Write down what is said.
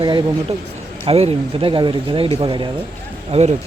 ಗಾಡಿ ಬಂದ್ಬಿಟ್ಟು ಹಾವೇರಿ, ಗದಗ ಹಾವೇರಿ, ಗದಗ ಡಿಪೋ ಗಾಡಿ ಅದು ಹಾವೇರಿ.